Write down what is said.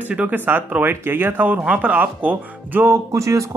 सीटों के साथ प्रोवाइड किया गया था और वहां पर आपको जो कुछ यूजर्स को।